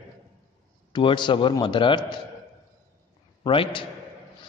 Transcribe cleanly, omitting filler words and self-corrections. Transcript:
towards our Mother Earth, right?